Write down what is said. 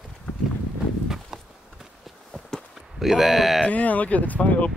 Look at that. Oh, damn, look at it. It's finally open.